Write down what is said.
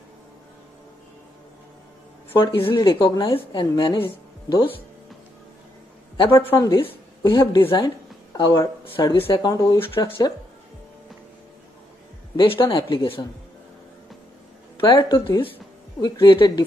for easily recognize and manage those. Apart from this, we have designed our service account OU structure based on application. Prior to this, we created